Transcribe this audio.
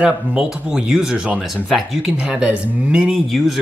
Up multiple users on this. In fact, you can have as many users.